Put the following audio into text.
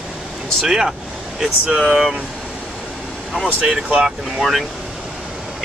So yeah, it's almost 8 o'clock in the morning.